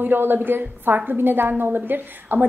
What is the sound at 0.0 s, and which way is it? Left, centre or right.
A woman's voice, right.